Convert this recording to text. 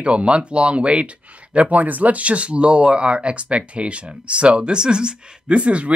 Or month-long wait. Their point is, let's just lower our expectations. So this is